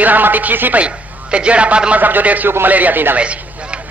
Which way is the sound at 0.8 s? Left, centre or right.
Right.